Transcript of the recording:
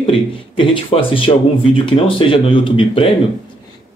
Que a gente for assistir algum vídeo que não seja no YouTube Premium,